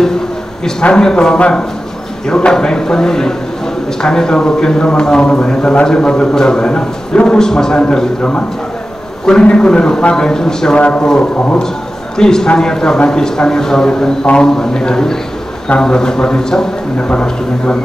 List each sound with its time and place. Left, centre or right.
0.8 s a man's voice: left
8.2 s a man's voice: left
10.8 s a man's voice: left
12.2 s a man's voice: centre